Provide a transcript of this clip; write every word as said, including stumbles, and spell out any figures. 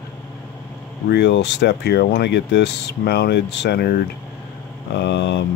Real step here. I want to get this mounted, centered, um,